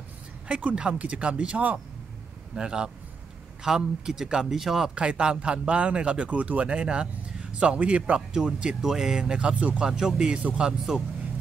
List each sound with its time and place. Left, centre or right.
0.5 s a man's voice: right; by 4.9 s centre
4.9 s a man's voice: right
8.3 s speech: centre
9.8 s speech: centre
10.3 s a man's voice: right